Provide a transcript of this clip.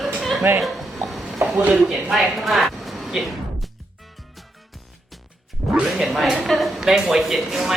ไม่ กูลืมเขียนไม่ข้างล่างเขียน ลืมเขียนไม่ในหวยเขียนชื่อไม่